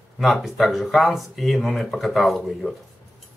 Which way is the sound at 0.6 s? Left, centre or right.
Centre.